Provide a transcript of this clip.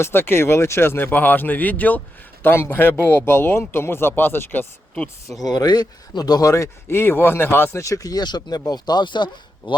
Ось такий величезний багажний відділ. Там ГБО балон, тому запасочка тут згори, ну, догори. І вогнегасничок є, щоб не болтався.